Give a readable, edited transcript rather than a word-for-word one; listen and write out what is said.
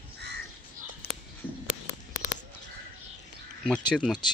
मच्छीत मच्छी.